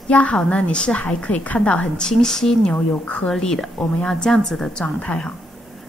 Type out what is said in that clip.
压好呢，你是还可以看到很清晰牛油颗粒的。我们要这样子的状态哈。